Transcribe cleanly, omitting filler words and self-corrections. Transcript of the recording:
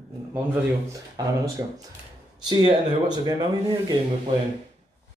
My own video, and I'm in Go. See you in the Who Wants to Be a Millionaire game we're playing.